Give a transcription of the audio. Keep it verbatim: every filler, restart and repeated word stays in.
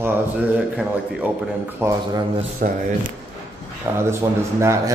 Closet, kind of like the open-end closet on this side. Uh, this one does not have